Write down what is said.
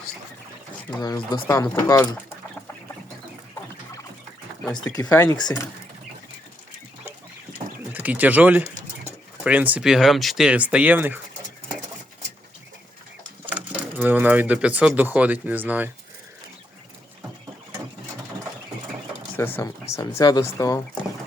Зараз достану, покажу. Ось такі фенікси. Такі тяжолі. В принципі, грам 400 є в них. Можливо, навіть до 500 доходить, не знаю. Це самця доставав.